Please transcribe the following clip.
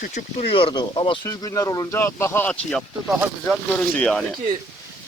Küçük duruyordu ama sürgünler olunca daha açı yaptı, daha güzel göründü yani. Peki.